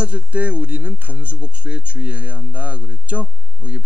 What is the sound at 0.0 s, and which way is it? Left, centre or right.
Speech, right.